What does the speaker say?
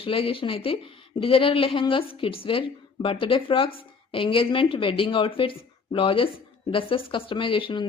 Specialisation అయితే designer lehengas, kids wear, birthday frocks, engagement, wedding outfits, blouses, dresses customization.